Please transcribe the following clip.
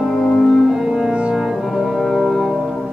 (no speech)